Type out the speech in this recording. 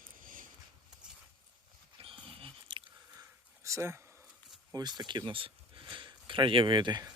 Все. Ось такі в нас краєвиди.